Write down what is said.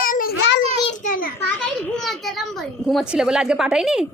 ঘুমাচ্ছিলে বলে আজকে পাঠাইনি।